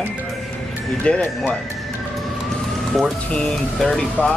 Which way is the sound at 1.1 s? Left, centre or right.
Left.